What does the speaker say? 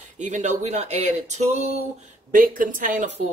Even though we done added 2 big container full.